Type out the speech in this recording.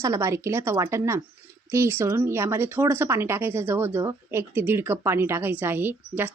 मसाला बारीक केला तर वाटण ना ते हिसळून यामध्ये थोडंसं पाणी टाकायचं, जवळजवळ 1 ते 1.5 कप पाणी टाकायचं आहे. जास्त.